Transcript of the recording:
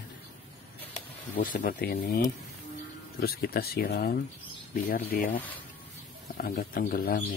Kubur seperti ini, terus kita siram biar dia agak tenggelam.